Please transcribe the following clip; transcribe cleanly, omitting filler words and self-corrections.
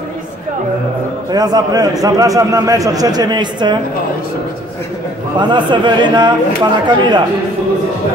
To ja zapraszam na mecz o trzecie miejsce pana Seweryna i pana Kamila.